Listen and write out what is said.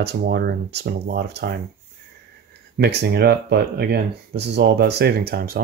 Add some water and spend a lot of time mixing it up. But again, this is all about saving time, so.